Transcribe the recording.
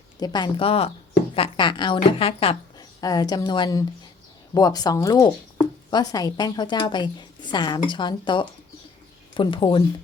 เจ๊ปานก็กะกะเอานะคะกับ จำนวน บวบ2ลูก ก็ใส่แป้งข้าวเจ้าไป 3 ช้อนโต๊ะ พูนๆ